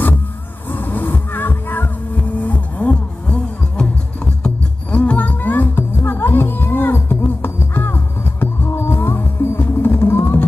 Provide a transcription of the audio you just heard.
ระวังนะขับรถดีๆนะ อ้าวโอ้